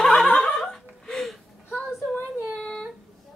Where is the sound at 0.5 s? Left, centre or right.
Centre.